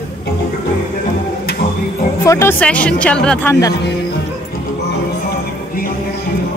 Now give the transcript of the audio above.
Photo session चल रहा था अंदर।